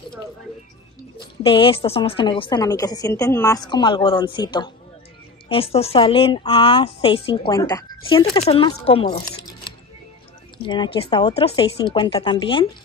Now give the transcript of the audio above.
De estos son los que me gustan a mí, que se sienten más como algodoncito. Estos salen a $6.50. Siento que son más cómodos. Miren, aquí está otro, $6.50 también.